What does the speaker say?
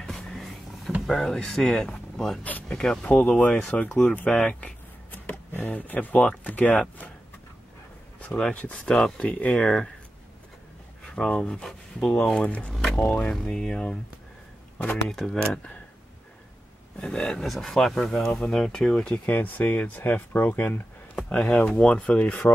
You can barely see it, but it got pulled away, so I glued it back and it blocked the gap. So that should stop the air from blowing all in the underneath the vent. And then there's a flapper valve in there too, which you can't see. It's half broken. I have one for the